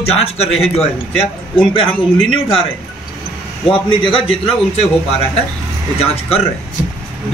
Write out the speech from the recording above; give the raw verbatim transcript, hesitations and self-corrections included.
जांच कर रहे हैं जो एजेंसियां, उन पे हम उंगली नहीं उठा रहे हैं, वो अपनी जगह जितना उनसे हो पा रहा है वो जांच कर रहे हैं।